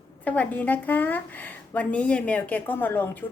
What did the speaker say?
สวัสดีนะคะ วันนี้ยายแมวแกก็มาลองชุด